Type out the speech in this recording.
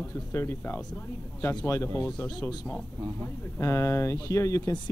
To 30,000. That's why the holes are so small. Here you can see.